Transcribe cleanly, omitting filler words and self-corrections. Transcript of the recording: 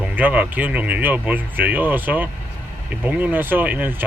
종자가 기원 종류 이어 보십시오. 이어서 이 복륜에서 이런.